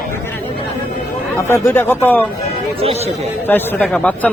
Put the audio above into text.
আপনার দুইটা কত? 400 টাকা। বাচ্চা।